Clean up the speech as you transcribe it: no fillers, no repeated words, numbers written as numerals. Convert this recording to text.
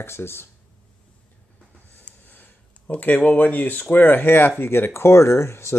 X's. Okay, well, when you square a half, you get a quarter. So